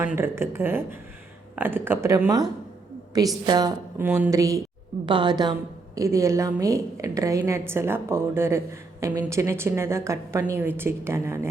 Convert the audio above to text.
பண்ணுறதுக்கு. அதுக்கப்புறமா பிஸ்தா, முந்திரி, பாதாம் இது எல்லாமே ட்ரை நட்ஸ் எல்லாம் பவுடரு, ஐ மீன் சின்ன சின்னதாக கட் பண்ணி வச்சுக்கிட்டேன் நான்.